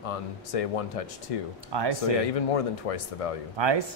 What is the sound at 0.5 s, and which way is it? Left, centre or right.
Speech, left.